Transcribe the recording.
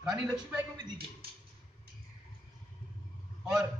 रानी लक्ष्मीबाई को भी दी गई। और